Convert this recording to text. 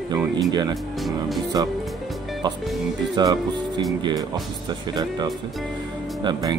যেমন Indian visa processing যে অফিসটা সেটা একটা আছে, ব্যাংক।